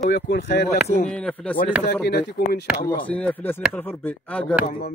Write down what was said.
ويكون خير لكم ولساكنتكم إن شاء الله. المحسنين فلاس يخلف ربي.